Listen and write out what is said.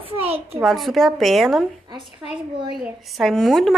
Vale super a pena. Acho que faz bolha. Sai muito mais.